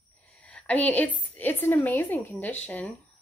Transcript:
I mean, it's in amazing condition.